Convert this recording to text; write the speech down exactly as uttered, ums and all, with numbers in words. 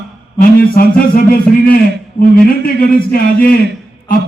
માન્ય સાંસદ સભ્યશ્રીને હું વિનંતી કરીશ કે આજે આ.